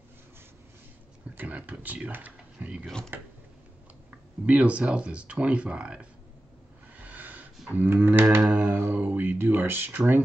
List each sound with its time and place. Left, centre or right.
1.3 s speech: right
4.5 s speech: centre
7.0 s a sound: right
7.7 s speech: right